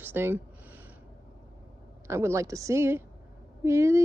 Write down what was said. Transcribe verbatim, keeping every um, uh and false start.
Interesting. I would like to see. Really?